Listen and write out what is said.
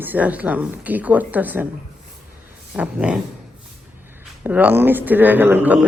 আসলাম, কি করতেছেন আপনি? রং মিস্ত্রি হয়ে গেলেন কবে?